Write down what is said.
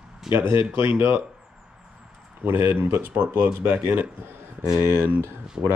Got the head cleaned up. Went ahead and put spark plugs back in it. And what